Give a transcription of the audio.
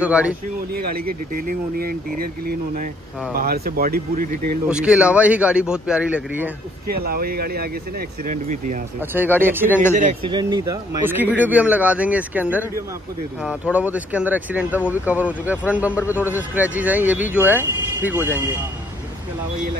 तो गाड़ी वॉशिंग होनी है, गाड़ी की डिटेलिंग होनी है, इंटीरियर क्लीन होना है, हाँ। बाहर से बॉडी पूरी डिटेल्ड होनी है। उसके अलावा ही गाड़ी बहुत प्यारी लग रही है। उसके अलावा ये गाड़ी आगे से ना एक्सीडेंट भी थी यहाँ से। अच्छा, ये गाड़ी एक्सीडेंटल थी? एक्सीडेंट नहीं था, उसकी वीडियो भी हम लगा देंगे इसके अंदर। वीडियो मैं आपको दे दूंगा। हाँ, थोड़ा बहुत इसके अंदर एक्सीडेंट था वो भी कवर हो चुका है। फ्रंट बम्पर पे थोड़े से स्क्रैचेज हैं, ये भी जो है ठीक हो जाएंगे। उसके अलावा ये।